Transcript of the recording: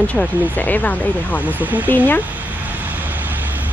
Thì mình sẽ vào đây để hỏi một số thông tin nhé.